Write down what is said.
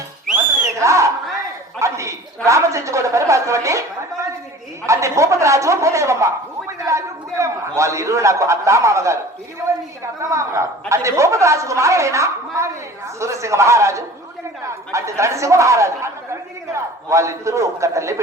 మంత్రి దగ్గర అతి రామచంద్రకోట పరిపాలించినటువంటి అతి భూపతి రాజు భూదేవమ్మ వాళ్ళు ఇరువురు నాకు అత్త మామగారు. అతి భూపతి రాజు కుమారుడైన సూర్యసింహ మహారాజు, అంటే రణసింహ మహారాజు, వాళ్ళిద్దరూ ఒక్క తల్లి.